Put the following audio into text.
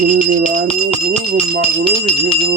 গুরুদেবায় নমঃ, গুরু ব্রহ্মা গুরু বিষ্ণু গুরু।